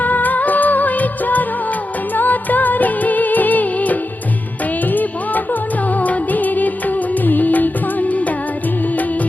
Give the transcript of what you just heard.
ওই চরণ তরে, এই ভব নদীর তুমি কান্ডারি।